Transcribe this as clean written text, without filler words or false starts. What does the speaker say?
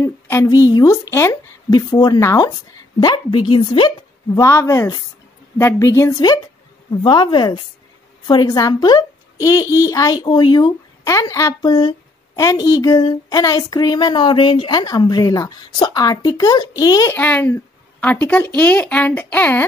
And we use N before nouns that begins with vowels. That begins with vowels. For example, A, E, I, O, U, an apple, an eagle, an ice cream, an orange, an umbrella. So article A and N.